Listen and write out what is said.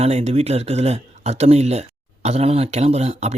இந்த வீட்டில் இருக்கிறதுல அர்த்தமே இல்லை, அதனால் நான் கிளம்புறேன். அப்படி.